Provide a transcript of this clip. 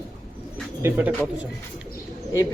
এই পেটা কত চান? এই।